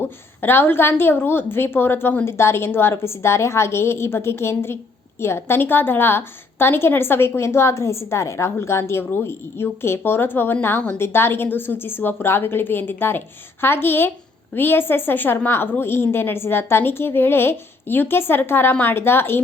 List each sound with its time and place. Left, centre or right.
0.0 s a woman's voice: left